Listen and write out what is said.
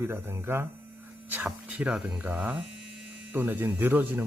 라든가 잡티라든가 또 내지는 늘어지는.